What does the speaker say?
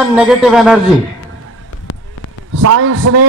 Negative energy. Science ने।